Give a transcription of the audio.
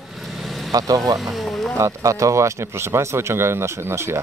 A to właśnie, proszę Państwa, wyciągają nasz jacht.